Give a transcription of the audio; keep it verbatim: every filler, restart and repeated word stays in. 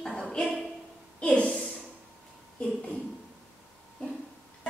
Atau it is eating. Ya.